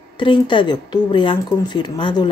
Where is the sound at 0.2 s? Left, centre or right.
Left.